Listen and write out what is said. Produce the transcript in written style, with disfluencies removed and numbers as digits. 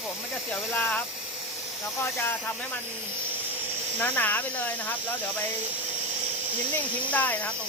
ผมมันจะเสียเวลาครับ เราก็จะทำให้มัน หนาๆไปเลยนะครับ แล้วเดี๋ยวไป milling ทิ้งได้นะครับตรง